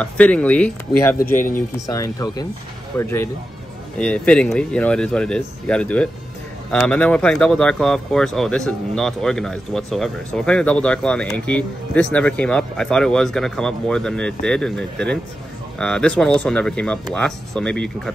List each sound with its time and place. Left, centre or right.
0.0 s speech: centre
1.2 s speech: left
1.9 s speech: centre